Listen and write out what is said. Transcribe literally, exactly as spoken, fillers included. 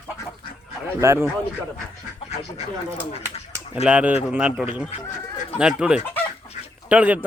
എല്ലാവരും എല്ലാവരും തിന്നാട്ട് കൊടുക്കും. എന്നാ ഇട്ടൂട്, ഇട്ട് കൊടുക്ക്.